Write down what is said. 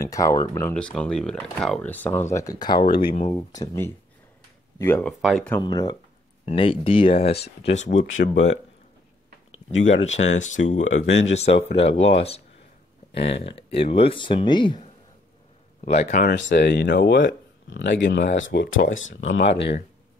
Coward, but I'm just going to leave it at coward. It sounds like a cowardly move to me. You have a fight coming up. Nate Diaz just whooped your butt. You got a chance to avenge yourself for that loss. And it looks to me like Conor said, you know what? I get my ass whooped twice. I'm out of here.